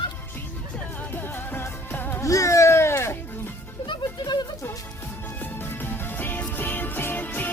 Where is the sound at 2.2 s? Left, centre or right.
Left.